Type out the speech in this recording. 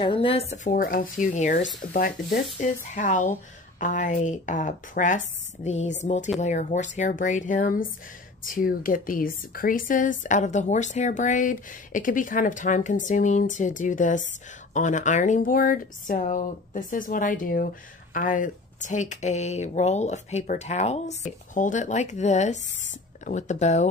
Shown this for a few years, but this is how I press these multi-layer horsehair braid hems to get these creases out of the horsehair braid. It can be kind of time consuming to do this on an ironing board, so this is what I do. I take a roll of paper towels, hold it like this with the bow.